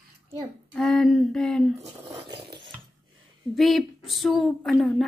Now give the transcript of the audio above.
Yep. And then beef soup, ano, na.